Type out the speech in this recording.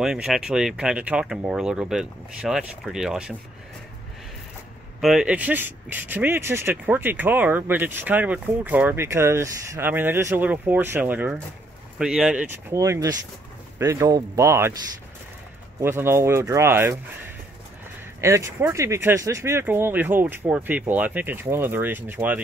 William's actually kind of talking more a little bit, so that's pretty awesome. But it's just, to me, it's just a quirky car, but it's kind of a cool car because, I mean, it is a little four-cylinder, but yet it's pulling this big old box with an all-wheel drive. And it's quirky because this vehicle only holds 4 people. I think it's one of the reasons why the